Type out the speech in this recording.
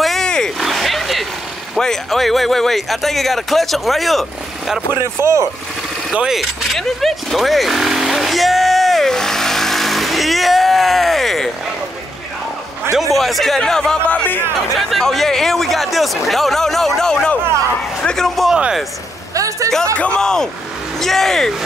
Ahead. Wait, wait, wait, wait, wait. I think it got a clutch right here. Gotta put it in forward. Go ahead. We in this bitch? Go ahead. Yeah! Yeah! Them boys cutting up, huh, Bobby? Oh, yeah, and we got this one. No, no, no, no, no. Look at them boys. Come on. Yeah.